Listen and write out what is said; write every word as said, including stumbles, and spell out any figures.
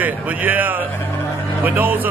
But yeah, but those are.